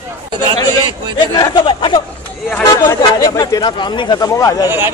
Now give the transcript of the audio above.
एक मिनट हटो भाई, हटो। आजा, आजा, भाई तेरा काम नहीं खत्म होगा, आजा।